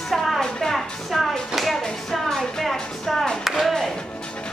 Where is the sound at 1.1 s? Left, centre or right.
Centre.